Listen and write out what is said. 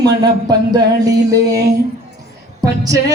மணப்பந்தலிலே பச்சை.